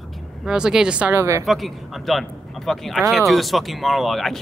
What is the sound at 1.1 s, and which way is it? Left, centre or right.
Speech, right.